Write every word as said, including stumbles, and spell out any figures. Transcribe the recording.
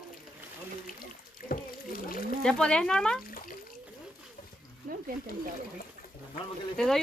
¿Ya podés, Norma? Nunca he intentado. Te doy.